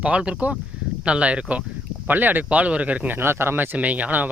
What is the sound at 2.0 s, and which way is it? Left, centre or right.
Speech, right.